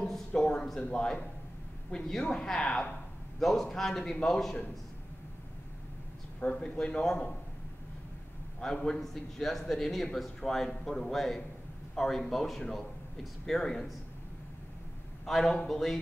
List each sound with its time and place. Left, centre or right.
0.3 s a sound: centre
0.8 s a man's voice: centre
3.3 s a man's voice: centre
6.4 s a man's voice: centre
8.5 s a man's voice: centre
15.2 s a man's voice: centre